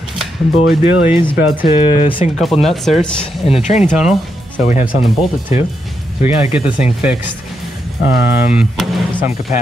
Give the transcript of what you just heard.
My boy Dilly's about to sink a couple nutserts in the training tunnel, so we have something to bolt it to. So we gotta get this thing fixed to some capacity.